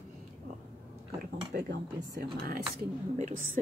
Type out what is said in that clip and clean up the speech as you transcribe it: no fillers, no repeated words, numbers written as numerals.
Ó, agora vamos pegar um pincel mais fininho, número 6.